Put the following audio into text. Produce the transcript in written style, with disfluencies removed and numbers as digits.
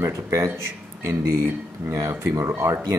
Patch in the femoral artery.